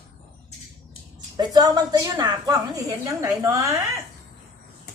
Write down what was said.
ไปจ้องมันจะอยู่หน้ากล้องมันสิเห็นยังไงเนาะ